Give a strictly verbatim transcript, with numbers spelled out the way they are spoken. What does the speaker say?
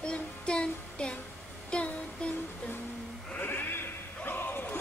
Dun, dun, dun, dun, dun, dun.